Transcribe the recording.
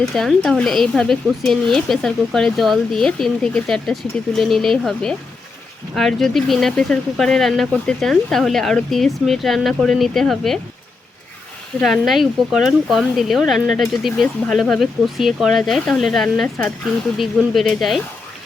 চান তাহলে এইভাবে কষিয়ে নিয়ে প্রেসার কুকারে জল দিয়ে 3 থেকে 4টা সিটি তুলে নিলেই হবে। আর যদি বিনা প্রেসার কুকারে রান্না করতে চান তাহলে আরও 30 মিনিট রান্না করে নিতে হবে। রান্নায় উপকরণ কম দিলেও রান্নাটা যদি বেশ ভালোভাবে কষিয়ে করা যায় তাহলে রান্নার স্বাদ কিন্তু দ্বিগুণ বেড়ে যায়।